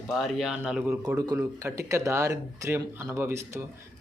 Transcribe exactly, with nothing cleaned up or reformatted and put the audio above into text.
భార్య, నలుగురు కొడుకులు కటిక దారిద్ర్యం అనుభవిస్తూ.